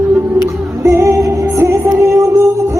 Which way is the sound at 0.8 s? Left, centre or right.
Right.